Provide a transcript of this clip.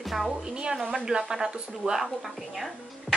Tahu ini yang nomor 802 aku pakainya.